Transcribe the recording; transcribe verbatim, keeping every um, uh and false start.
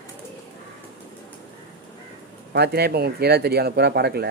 பார்த்தீங்கன்னா இப்போ உங்களுக்கு கிளியராக தெரியும் அந்த புறா பறக்கல.